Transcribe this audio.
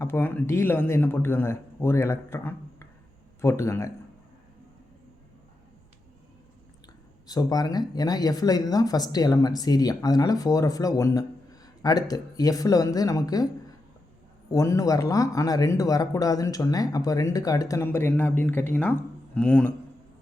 அப்போ டியில் வந்து என்ன போட்டுக்கோங்க, ஒரு எலக்ட்ரான் போட்டுக்கோங்க. ஸோ பாருங்கள், ஏன்னா எஃப்ல இதுதான் first element cerium, அதனால் 4Fல 1. அடுத்து எஃப்ல வந்து நமக்கு 1 வரலாம், ஆனால் 2 வரக்கூடாதுன்னு சொன்னேன். அப்போ 2க்கு அடுத்த நம்பர் என்ன அப்படின்னு கேட்டிங்கன்னா 3.